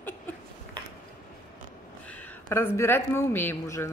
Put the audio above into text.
Разбирать мы умеем уже.